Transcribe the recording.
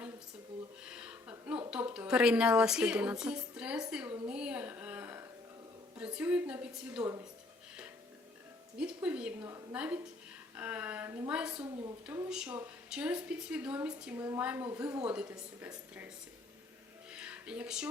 Все було. Ну, тобто, Перейнялась людина, оці стреси, вони працюють на підсвідомість. Відповідно, навіть немає сумніву в тому, що через підсвідомість ми маємо виводити себе з стресів. Якщо